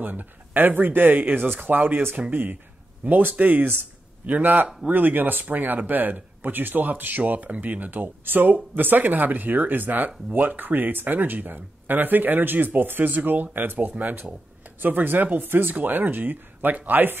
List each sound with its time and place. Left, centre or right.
0.0 s speech: right